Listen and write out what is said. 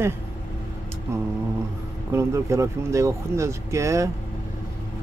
그놈들 괴롭히면 내가 혼내줄게.